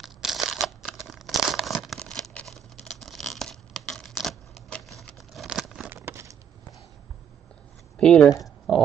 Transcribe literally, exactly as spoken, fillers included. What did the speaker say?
Peter.